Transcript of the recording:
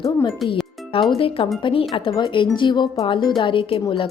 ಮತ್ತು ಯಾವುದೇ ಕಂಪನಿ ಅಥವಾ NGO ಪಾಲುದಾರಿಕೆ ಮೂಲಕ.